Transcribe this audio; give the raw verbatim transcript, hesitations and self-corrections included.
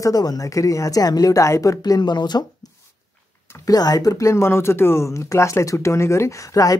त भन्दाखेरि यहाँ चाहिँ हामीले एउटा हाइपर प्लेन बनाउँछौँ, play hyper plain बनाउँछ त्यो क्लासलाई छुट्याउने गरी र।